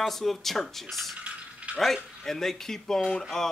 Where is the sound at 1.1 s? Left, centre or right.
Right.